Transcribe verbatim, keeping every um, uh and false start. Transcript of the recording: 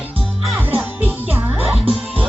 อาราบิกา